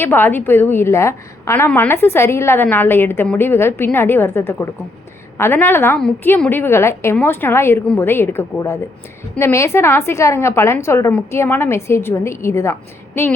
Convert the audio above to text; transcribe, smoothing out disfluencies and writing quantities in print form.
பாதிப்பு எதுவும் இல்லை. ஆனால் மனசு சரியில்லாத நாளில் எடுத்த முடிவுகள் பின்னாடி வருத்தத்தை கொடுக்கும். அதனால தான் முக்கிய முடிவுகளை எமோஷ்னலாக இருக்கும்போதே எடுக்கக்கூடாது. இந்த மேச ராசிக்காரங்க பலன் சொல்கிற முக்கியமான மெசேஜ் வந்து இதுதான். நீங்கள்.